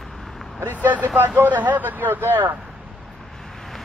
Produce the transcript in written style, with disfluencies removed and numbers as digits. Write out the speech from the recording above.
And he says, if I go to heaven, you're there.